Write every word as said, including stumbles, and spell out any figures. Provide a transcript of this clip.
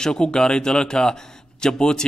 Ku gaaray dalalka Jabuuti.